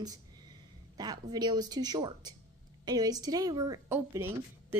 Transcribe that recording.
That video was too short. Anyways, today we're opening the